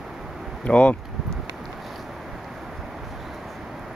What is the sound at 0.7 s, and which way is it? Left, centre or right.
Speech, left.